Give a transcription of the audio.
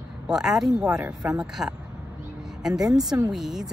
while adding water from a cup. And then some weeds.